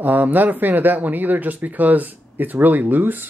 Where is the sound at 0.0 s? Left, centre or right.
Right.